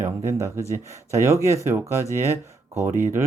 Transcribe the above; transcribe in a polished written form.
0 된다. 그지? 자, 여기에서 여기까지의 거리를.